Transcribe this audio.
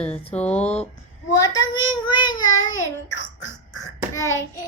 ทุบ วัวต้องวิ่งวิ่งไงเห็น ไง